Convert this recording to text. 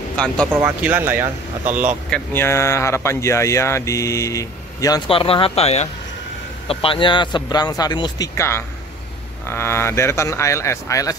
Kantor perwakilan lah ya, atau loketnya Harapan Jaya di Jalan Soekarno-Hatta ya. Tepatnya seberang Sari Mustika. Deretan ALS. ALS.